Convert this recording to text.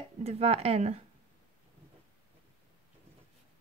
2n.